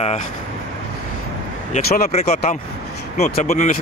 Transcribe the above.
Якщо, наприклад, там, ну, це буде не.